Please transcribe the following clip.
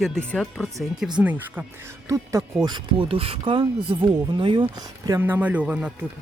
50% знижка. Тут також подушка з вовною, прям намальована тут.